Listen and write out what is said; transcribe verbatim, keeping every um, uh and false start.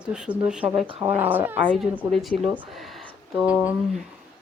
এত সুন্দর সবাই খাওয়ার আয়োজন করেছিল। তো।